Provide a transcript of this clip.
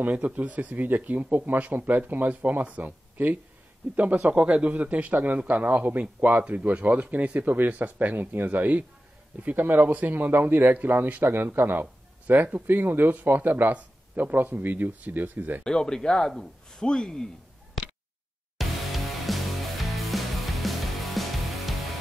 Momento eu trouxe esse vídeo aqui um pouco mais completo, com mais informação, ok? Então, pessoal, qualquer dúvida tem o Instagram do canal, @em4 e duas rodas, porque nem sempre eu vejo essas perguntinhas aí. E fica melhor vocês me mandar um direct lá no Instagram do canal, certo? Fiquem com Deus, forte abraço, até o próximo vídeo, se Deus quiser. Valeu, obrigado, fui!